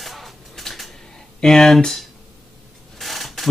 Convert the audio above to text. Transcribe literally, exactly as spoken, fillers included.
And